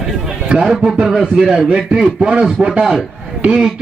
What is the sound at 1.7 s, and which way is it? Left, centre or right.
A man's voice, centre.